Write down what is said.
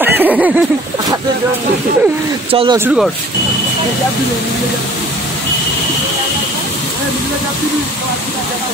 চল চল শুরু কর।